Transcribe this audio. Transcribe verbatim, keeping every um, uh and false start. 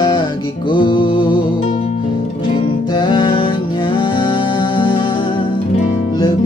Bagiku cintanya lebih.